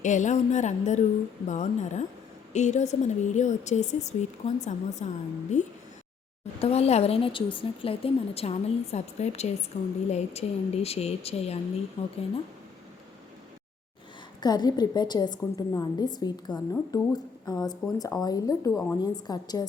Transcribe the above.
ఎలా ఉన్నారు అందరూ? బాగున్నారా? ఈరోజు మన వీడియో వచ్చేసి స్వీట్ కార్న్ సమోసా అండి. కొత్త వాళ్ళు ఎవరైనా చూసినట్లయితే మన ఛానల్ని సబ్స్క్రైబ్ చేసుకోండి, లైక్ చేయండి, షేర్ చేయండి, ఓకేనా? కర్రీ ప్రిపేర్ చేసుకుంటున్నా అండి. Sweet corn 2 spoons oil, 2 onions cut.